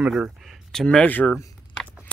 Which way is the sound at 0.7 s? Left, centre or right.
Centre.